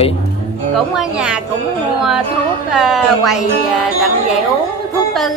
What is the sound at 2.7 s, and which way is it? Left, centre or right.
Speech, centre.